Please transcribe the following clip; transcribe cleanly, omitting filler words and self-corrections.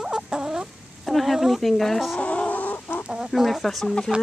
I don't have anything, guys. And they're fussing because